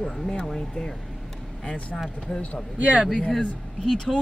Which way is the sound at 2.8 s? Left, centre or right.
Right.